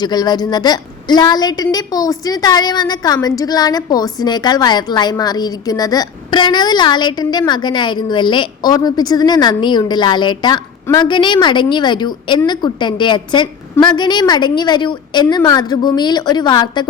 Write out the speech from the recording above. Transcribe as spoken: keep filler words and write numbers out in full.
വരുന്നത്. ലാലേട്ടന്റെ പോസ്റ്റിന് താഴെ വന്ന കമന്റുകളാണ് പോസ്റ്റിനേക്കാൾ വൈറലായി മാറിയിരിക്കുന്നത്. പ്രണവ് ലാലേട്ടന്റെ മകനായിരുന്നുവല്ലേ? ഓർമ്മിപ്പിച്ചതിന് നന്ദിയുണ്ട് ലാലേട്ട. മകനെ മടങ്ങി വരൂ എന്ന് കുട്ടന്റെ അച്ഛൻ. മകനെ മടങ്ങി വരൂ എന്ന് മാതൃഭൂമിയിൽ ഒരു വാർത്ത.